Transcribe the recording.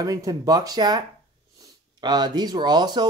Remington buckshot. These were also